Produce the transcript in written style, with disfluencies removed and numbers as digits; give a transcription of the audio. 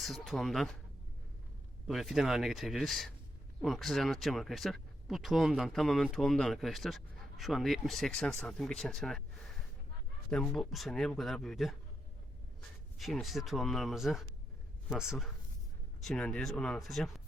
Tohumdan böyle fidan haline getirebiliriz? Onu kısaca anlatacağım arkadaşlar. Bu tohumdan, tamamen tohumdan arkadaşlar. Şu anda 70-80 santim, geçen seneden bu seneye bu kadar büyüdü. Şimdi size tohumlarımızı nasıl çimlendiririz onu anlatacağım.